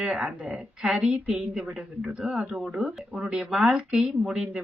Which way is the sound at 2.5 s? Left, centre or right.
Centre.